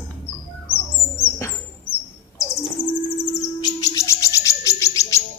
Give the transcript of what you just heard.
(no speech)